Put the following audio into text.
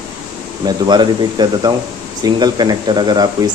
मैं दोबारा रिपीट कर देता हूँ, सिंगल कनेक्टर अगर आपको इस